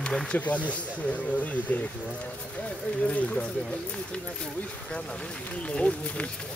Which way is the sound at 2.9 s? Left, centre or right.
Left.